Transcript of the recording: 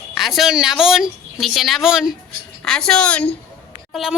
আসুন, নামুন, নিচে নামুন, আসুন।